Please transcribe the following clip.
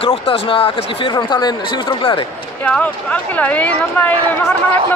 Grótta svona kannski fyrirfram talin sigurstranglegari? Já, algjörlega. Við náttúrulega eigum harma hefna.